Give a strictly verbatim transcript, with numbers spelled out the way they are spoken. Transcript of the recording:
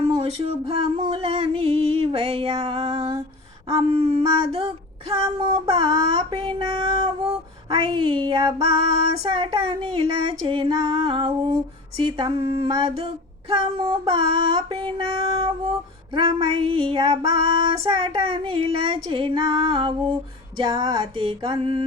శుభముల నీవయా. అమ్మ దుఃఖము బాపినావు, అయ్య బాసట నిలచినావు. సీతమ్మ దుఃఖము బాపినావు, రమయ్య బాసట నిలచినావు. జాతి.